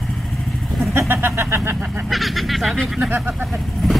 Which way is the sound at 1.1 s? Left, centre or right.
Right.